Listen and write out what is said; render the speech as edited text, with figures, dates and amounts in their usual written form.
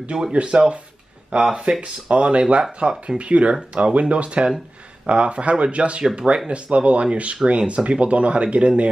Do-it-yourself fix on a laptop computer, Windows 10, for how to adjust your brightness level on your screen. Some people don't know how to get in there.